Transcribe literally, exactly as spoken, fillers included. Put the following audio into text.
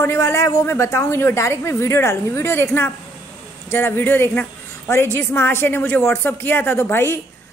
होने वाला है वो मैं बताऊंगी नहीं, डायरेक्ट मैं वीडियो डालूंगी। वीडियो देखना आप जरा, वीडियो देखना। और ये जिस महाशय ने मुझे व्हाट्सअप किया था, तो भाई।